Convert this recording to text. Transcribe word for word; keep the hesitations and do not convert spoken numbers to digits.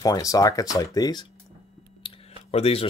Point sockets like these, or these are